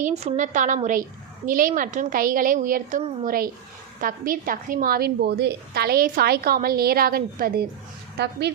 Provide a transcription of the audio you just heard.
சுன்னத்தான முறை. நிலை மற்றும் கைகளை உயர்த்தும் முறை. தக்பீர் தஹ்ரீமாவின் போது தலையை சாய்க்காமல் நேராக நிற்பது. தக்பீர்.